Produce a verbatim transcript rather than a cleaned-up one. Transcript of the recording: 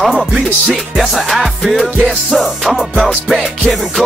I'ma be the shit, that's how I feel. Yes sir, I'ma bounce back. Kevin Go.